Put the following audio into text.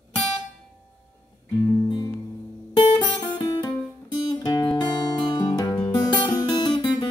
(no speech)